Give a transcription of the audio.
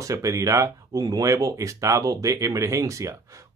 Se pedirá un nuevo estado de emergencia.